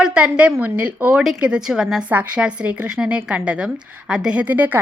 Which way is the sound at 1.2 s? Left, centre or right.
Centre.